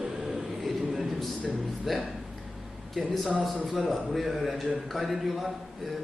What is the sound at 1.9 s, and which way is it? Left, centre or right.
A man's voice, centre.